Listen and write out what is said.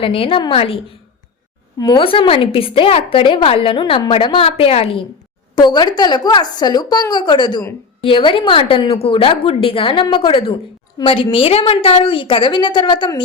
వాళ్ళనే నమ్మాలి. మోసం అనిపిస్తే అక్కడే వాళ్లను నమ్మడం ఆపేయాలి. పొగడ్తలకు అస్సలు పొంగకూడదు. ఎవరి మాటలను కూడా గుడ్డిగా నమ్మకూడదు. మరి మీరేమంటారు? ఈ కథ విన్న తర్వాత?